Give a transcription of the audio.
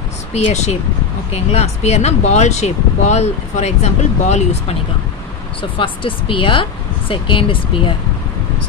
Sphere shape, ஓகேங்களா? ஸ்பியர்னா ball shape, ball, for example ball use பண்ணிக்கலாம். So first sphere, second sphere. So